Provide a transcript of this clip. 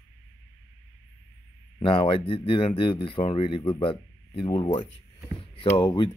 Now I didn't do this one really good, but it will work. So with